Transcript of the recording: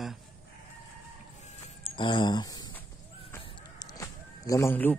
Lamang lupa.